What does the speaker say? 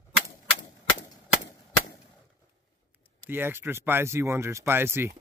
The extra spicy ones are spicy.